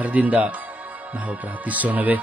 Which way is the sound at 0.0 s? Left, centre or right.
Right.